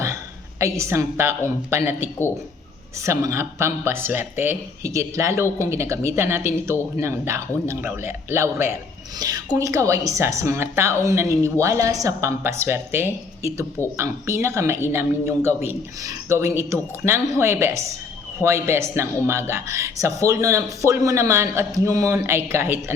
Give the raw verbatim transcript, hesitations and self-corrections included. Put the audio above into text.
Ay isang taong panatiko sa mga pampaswerte, higit lalo kung ginagamitan natin ito ng dahon ng laurel. Kung ikaw ay isa sa mga taong naniniwala sa pampaswerte, ito po ang pinakamainam ninyong gawin. Gawin ito ng Huwebes, Huwebes ng umaga. Sa full, no, full moon naman at new moon ay kahit